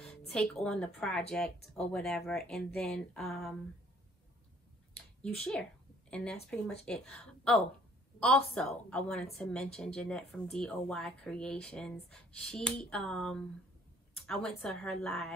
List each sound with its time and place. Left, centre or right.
0.3 s a woman's voice: centre
5.2 s a woman's voice: centre